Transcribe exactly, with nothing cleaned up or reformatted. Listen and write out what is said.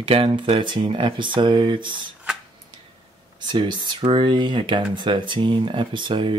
Again, thirteen episodes. Series three, again thirteen episodes.